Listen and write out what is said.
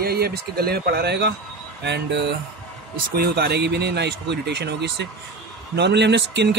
ये अब इसके गले में पड़ा रहेगा एंड इसको ये उतारेगी भी नहीं, ना इसको कोई इरिटेशन होगी इससे। नॉर्मली हमने स्किन के।